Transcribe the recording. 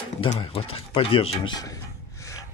Давай вот так, подержимся.